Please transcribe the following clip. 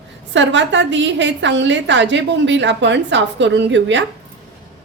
सर्वात आधी हे चांगले ताजे बोंबील आपण साफ करून घेऊया.